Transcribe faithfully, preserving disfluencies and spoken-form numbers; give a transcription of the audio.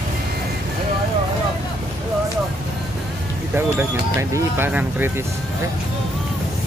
Kita udah nyampe di Parangtritis. Eh.